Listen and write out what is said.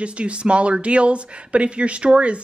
Just do smaller deals. But if your store is